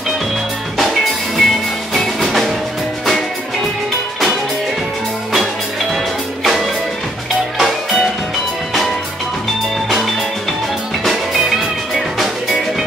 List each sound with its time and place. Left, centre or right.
0.7 s music: centre
6.4 s music: centre
11.1 s music: centre